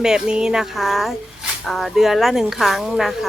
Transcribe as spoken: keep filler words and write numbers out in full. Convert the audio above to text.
แบบนี้นะคะเอ่อเดือนละหนึ่งครั้งนะคะ